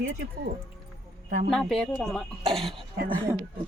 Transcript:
నా పేరు రమ.